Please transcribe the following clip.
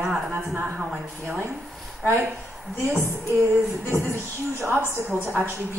And that's not how I'm feeling, right? This is a huge obstacle to actually be.